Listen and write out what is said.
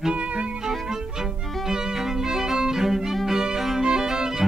(no speech)